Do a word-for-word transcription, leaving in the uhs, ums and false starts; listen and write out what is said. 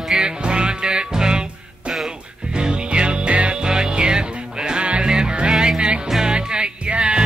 And wondered, oh, oh, you'll never guess, but I live right next door to you.